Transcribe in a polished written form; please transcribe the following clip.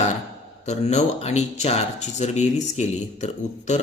तर 9 आणि 4ची जर बेरीज केली तर उत्तर.